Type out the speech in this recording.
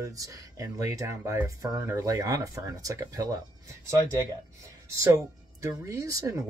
And lay down by a fern or lay on a fern. It's like a pillow. So I dig it. So the reason